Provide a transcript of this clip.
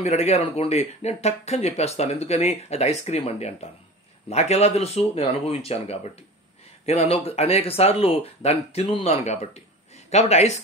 మీరు అడిగారు అనుకోండి, నేను టక్కని చెప్పేస్తాను. ఎందుకని? అది ఐస్ క్రీమ్ అండి అంటాను. నాకెలా తెలుసు? నేను అనుభవించాను కాబట్టి, నేను అనేక సార్లు దాన్ని తినున్నాను కాబట్టి. కాబట్టి ఐస్